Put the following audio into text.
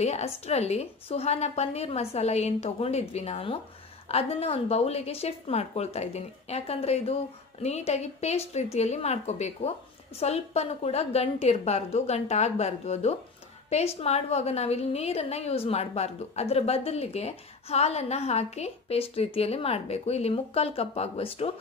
ಅಷ್ಟರಲ್ಲಿ ಸುಹಾನ ಪನ್ನೀರ್ ಮಸಾಲ ಏನು ತೊಗೊಂಡಿದ್ವಿ ನಾವು, ಅದನ್ನು ಒಂದು ಬೌಲಿಗೆ ಶಿಫ್ಟ್ ಮಾಡ್ಕೊಳ್ತಾ ಇದ್ದೀನಿ. ಯಾಕಂದರೆ ಇದು ನೀಟಾಗಿ ಪೇಸ್ಟ್ ರೀತಿಯಲ್ಲಿ ಮಾಡ್ಕೋಬೇಕು, ಸ್ವಲ್ಪನೂ ಕೂಡ ಗಂಟಿರಬಾರ್ದು, ಗಂಟಾಗಬಾರ್ದು. ಅದು ಪೇಸ್ಟ್ ಮಾಡುವಾಗ ನಾವಿಲ್ಲಿ ನೀರನ್ನು ಯೂಸ್ ಮಾಡಬಾರ್ದು, ಅದರ ಬದಲಿಗೆ ಹಾಲನ್ನು ಹಾಕಿ ಪೇಸ್ಟ್ ರೀತಿಯಲ್ಲಿ ಮಾಡಬೇಕು. ಇಲ್ಲಿ 3/4 ಕಪ್ ಆಗುವಷ್ಟು.